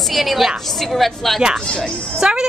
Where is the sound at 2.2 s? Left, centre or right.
Centre.